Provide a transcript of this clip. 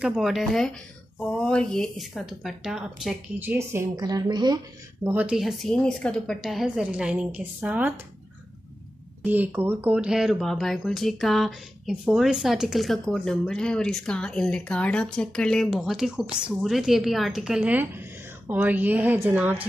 का बॉर्डर है और ये इसका दुपट्टा आप चेक कीजिए, सेम कलर में है, बहुत ही हसीन इसका दुपट्टा है जरी लाइनिंग के साथ। ये एक और कोड है रुबाब आयगुल जी का, ये 4 इस आर्टिकल का कोड नंबर है और इसका इनले कार्ड आप चेक कर लें, बहुत ही खूबसूरत ये भी आर्टिकल है। और ये है जनाब जी।